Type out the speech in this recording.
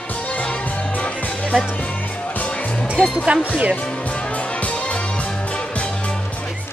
But it has to come here.